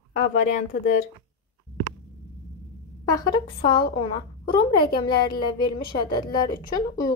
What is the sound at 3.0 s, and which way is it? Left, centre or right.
A woman's voice, centre.